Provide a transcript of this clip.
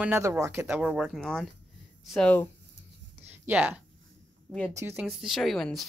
Another rocket that we're working on. So, yeah, we had two things to show you in this.